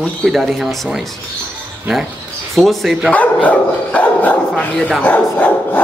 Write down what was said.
Muito cuidado em relação a isso, né? Força aí pra família da moça.